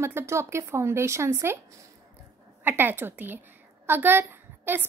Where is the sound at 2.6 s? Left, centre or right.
Right.